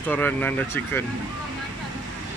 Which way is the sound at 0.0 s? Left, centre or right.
Centre.